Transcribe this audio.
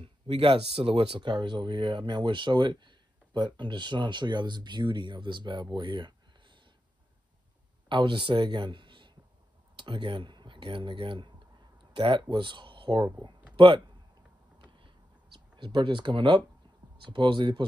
We got silhouettes of Kyrie's over here. I mean, I would show it, but I'm just trying to show y'all this beauty of this bad boy here. I would just say again, again, again, again, that was horrible. But his birthday's coming up. Supposedly they put